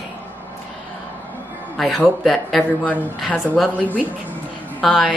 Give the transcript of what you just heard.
I hope that everyone has a lovely week. I